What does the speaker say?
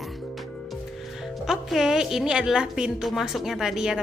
Oke, ini adalah pintu masuknya tadi ya.